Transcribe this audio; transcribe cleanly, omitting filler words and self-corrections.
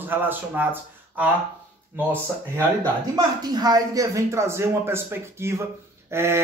Relacionados à nossa realidade. E Martin Heidegger vem trazer uma perspectiva